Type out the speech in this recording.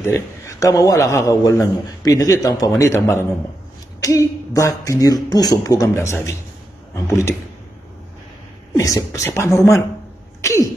Kama wala haga wala no. Puis ne tan fama ne tan mara no. Qui va finir tout son programme dans sa vie en politique? Mais c'est pas normal. Qui?